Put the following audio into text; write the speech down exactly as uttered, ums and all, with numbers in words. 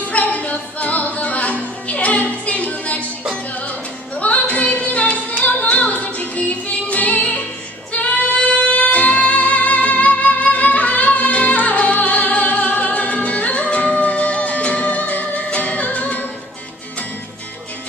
Friend or foe, though I can't seem to let you go. The one thing that I still know is that you're keeping me down.